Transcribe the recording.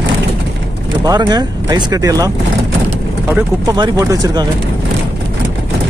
இங்க பாருங்க, ஐஸ் கட்டி எல்லாம் அப்படியே குப்பை மாதிரி போட்டு வச்சிருக்காங்க.